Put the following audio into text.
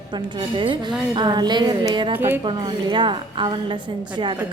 பண்ணுறது, லேயர் லேயராக கட் பண்ணுவோம் இல்லையா, அவனில் செஞ்சு அது.